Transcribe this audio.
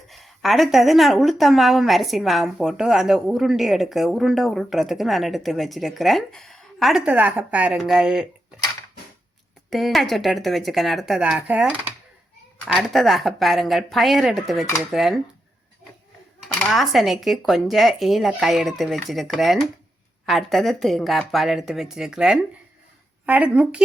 அடுத்தது நான் உளுத்த மாவும் அரிசி மாவும் போட்டு அந்த உருண்டை உருட்டுறதுக்கு நான் எடுத்து வச்சிருக்கிறேன். அடுத்ததாக பாருங்கள், தேங்காய் சொட்டு எடுத்து வச்சுக்கிறேன். அடுத்ததாக பாருங்கள், பயறு எடுத்து வச்சிருக்கிறேன். வாசனைக்கு கொஞ்சம் ஏலக்காய் எடுத்து வச்சிருக்கிறேன். அடுத்தது தேங்காய் பால் எடுத்து வச்சிருக்கிறேன். அடுத்து முக்கிய.